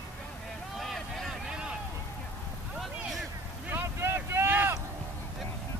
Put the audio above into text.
Drop, drop, drop!